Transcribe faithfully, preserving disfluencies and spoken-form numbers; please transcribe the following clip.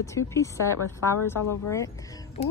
A two-piece set with flowers all over it.